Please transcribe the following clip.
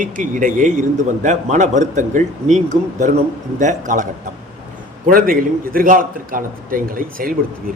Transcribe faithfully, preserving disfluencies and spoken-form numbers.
இடையே இருந்து வந்த மன வருத்தங்கள் நீங்கும் தருணம் இந்த காலகட்டம். குழந்தைகளின் எதிர்காலத்திற்கான திட்டங்களை செயல்படுத்துவீர்கள்.